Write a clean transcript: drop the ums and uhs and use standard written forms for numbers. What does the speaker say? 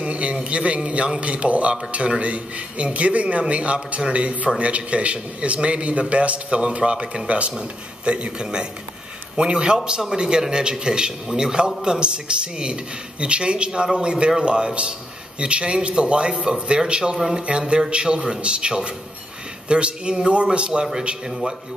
In giving young people opportunity, in giving them the opportunity for an education, is maybe the best philanthropic investment that you can make. When you help somebody get an education, when you help them succeed, you change not only their lives, you change the life of their children and their children's children. There's enormous leverage in what you